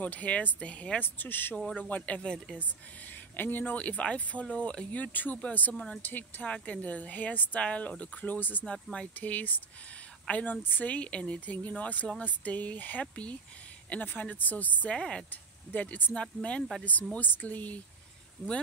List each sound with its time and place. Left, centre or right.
0.0 s speech: left
1.0 s speech: left; by 2.4 s centre
3.3 s speech: left
8.9 s speech: left
15.0 s speech: centre
15.7 s speech: left